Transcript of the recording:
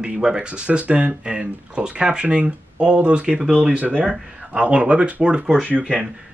The WebEx Assistant and closed captioning, all those capabilities are there. On a Webexboard, of course, you can